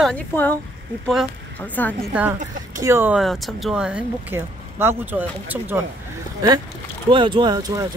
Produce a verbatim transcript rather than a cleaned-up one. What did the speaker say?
안 이뻐요? 이뻐요? 감사합니다. 귀여워요. 참 좋아요. 행복해요. 마구 좋아요. 엄청 좋아요. 예? 좋아요, 좋아요, 좋아요.